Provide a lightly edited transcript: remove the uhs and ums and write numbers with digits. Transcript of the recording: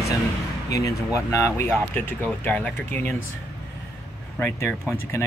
And unions and whatnot. We opted to go with dielectric unions right there at points of connection.